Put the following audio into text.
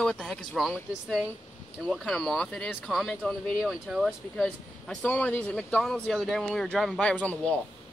What the heck is wrong with this thing and what kind of moth it is, comment on the video and tell us, because I saw one of these at McDonald's the other day when we were driving by. It was on the wall.